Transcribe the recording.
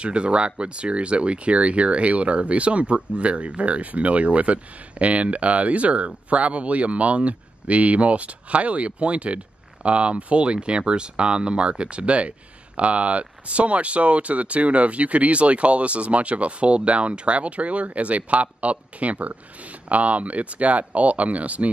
To the Rockwood series that we carry here at Haylett RV, so I'm very, very familiar with it. And these are probably among the most highly appointed folding campers on the market today. So much so to the tune of you could easily call this as much of a fold-down travel trailer as a pop-up camper. It's got all, I'm gonna sneeze.